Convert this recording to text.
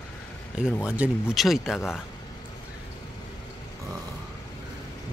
이거는 완전히 묻혀 있다가.